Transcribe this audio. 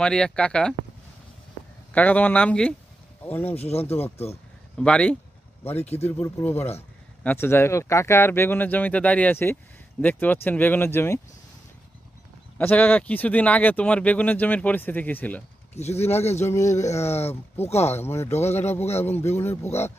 আমারই এক কাকা। কাকা, তোমার নাম কি? আমার নাম সুশান্ত ভক্ত। বাড়ি? বাড়ি খিদিরপুর পূর্বপাড়া। আচ্ছা, যাই হোক, কাকার বেগুনের জমিতে দাঁড়িয়ে আছি, দেখতে পাচ্ছেন বেগুনের জমি। আচ্ছা কাকা, কিছুদিন আগে তোমার বেগুনের জমির পরিস্থিতি কি ছিল? কিছুদিন আগে জমির পোকা, মানে ডগা কাটা পোকা এবং বেগুনের পোকা।